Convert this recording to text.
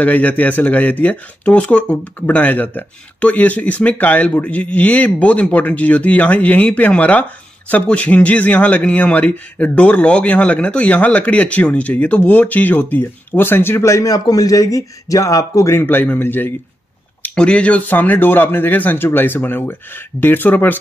लगाई जाती है, ऐसे लगाई जाती है, तो उसको बनाया जाता है। तो इसमें कायल वुड, ये बहुत इंपॉर्टेंट चीज होती है। यहाँ यहीं पे हमारा सब कुछ, हिंजेस यहाँ लगनी है, हमारी डोर लॉक यहाँ लगना है, तो यहाँ लकड़ी अच्छी होनी चाहिए, तो वो चीज होती है। वो सेंचुरी प्लाई में आपको मिल जाएगी या आपको ग्रीन प्लाई में मिल जाएगी। और ये जो सामने डोर आपने देखे सेंचुरी प्लाई से बने हुए, 150 रुपए।